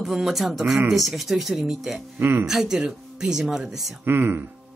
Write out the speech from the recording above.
分もちゃんと鑑定士が一人一人見て、書いてるページもあるんですよ。うん。